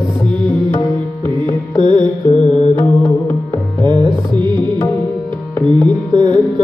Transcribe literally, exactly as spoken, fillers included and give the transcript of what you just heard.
ऐसी प्रीत करो, ऐसी प्रीत।